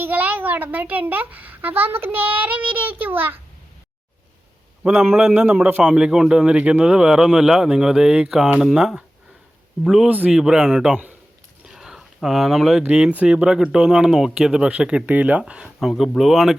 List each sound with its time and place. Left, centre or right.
0.0 s a child's voice: right
4.9 s a child's voice: right
5.9 s speech: centre
10.1 s speech: right
10.3 s speech: centre
11.6 s a sound: centre
13.1 s speech: right
15.6 s speech: centre